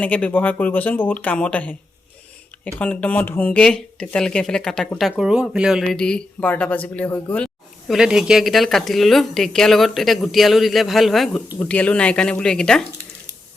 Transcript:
এনেকৈ ব্যৱহাৰ কৰিবচোন, বহুত কামত আহে। এইখন একদম মই ধুওঁগৈ, তেতিয়ালৈকে এইফালে কাটা কুটা কৰোঁ। এইফালে অলৰেডি 12টা বাজিবলৈ হৈ গ'ল। এইফালে ঢেকীয়াকেইডাল কাটি ল'লোঁ। ঢেকীয়াৰ লগত এতিয়া গুটি আলু দিলে ভাল হয়, গুটি আলু নাই কাৰণে বোলো এইকেইটা।